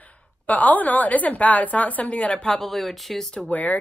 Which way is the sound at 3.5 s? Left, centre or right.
Left.